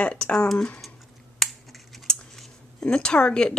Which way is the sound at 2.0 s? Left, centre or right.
Centre.